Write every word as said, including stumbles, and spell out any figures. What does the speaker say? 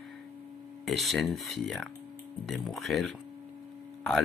Esencia de mujer.